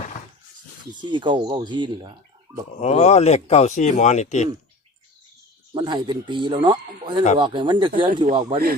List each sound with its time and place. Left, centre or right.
1.0 s speech: centre
2.8 s speech: left
5.7 s speech: centre